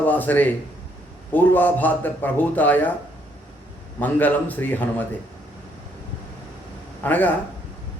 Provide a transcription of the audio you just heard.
వాసరే పూర్వాభాద్ర ప్రభూతాయ మంగళం శ్రీ హనుమతే. అనగా.